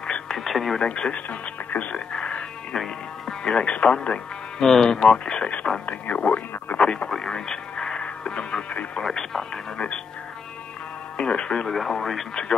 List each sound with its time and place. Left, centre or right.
0.0 s radio: left
0.4 s speech: centre
0.7 s speech: left
2.7 s music: centre
3.6 s speech: left
4.6 s speech: centre; by 6.8 s left
6.8 s speech: left
7.1 s radio: centre
9.0 s speech: centre
11.1 s speech: left
11.6 s speech: centre